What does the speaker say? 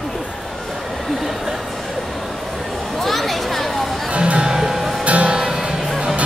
冇啱你唱喎，我覺得。